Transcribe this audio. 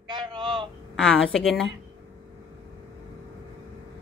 Ah, sige na.